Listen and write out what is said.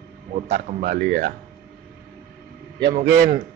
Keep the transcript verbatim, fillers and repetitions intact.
Mutar kembali ya. Ya mungkin.